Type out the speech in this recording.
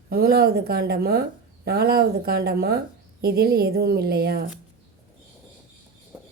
மூணாவது காண்டமா, நாலாவது காண்டமா, இதில் எதுவும் இல்லையா?